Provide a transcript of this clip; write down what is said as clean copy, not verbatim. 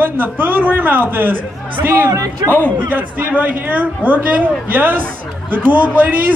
Putting the food where your mouth is. Steve, oh, we got Steve right here working. Yes, the Gould ladies.